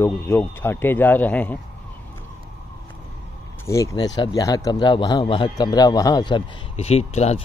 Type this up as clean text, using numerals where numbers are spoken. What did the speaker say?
लोग छांटे जा रहे हैं। एक में सब यहाँ कमरा वहाँ, वहाँ कमरा वहाँ, सब इसी।